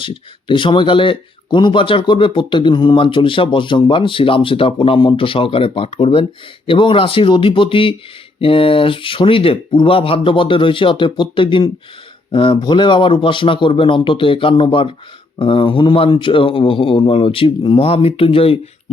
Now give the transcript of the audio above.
তো এই সময়কালে কোন উপাচার করবে? প্রত্যেকদিন হনুমান চল্লিশা, বজরংবাণ, শ্রীরাম সীতা প্রণাম মন্ত্র সহকারে পাঠ করবেন। এবং রাশির অধিপতি শনিদেব পূর্বা ভাদ্রপদে রয়েছে, অতএব প্রত্যেকদিন ভোলে বাবার উপাসনা করবেন, অন্তত 51 বার হনুমান বলছি মহামৃত্যুঞ্জয়।